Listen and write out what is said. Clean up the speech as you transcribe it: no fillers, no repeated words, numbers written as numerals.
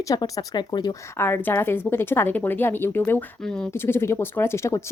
চটপট সাবস্ক্রাইব করে দিও। আর যারা ফেসবুকে দেখছো তাদেরকে বলে দিই, আমি ইউটিউবেও কিছু কিছু ভিডিও পোস্ট করার চেষ্টা করছি।